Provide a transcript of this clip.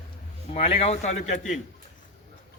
मालेगाव तालुक्यातील.